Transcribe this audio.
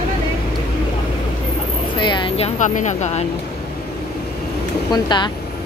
So, yan. Diyan kami nag-ano. Pupunta.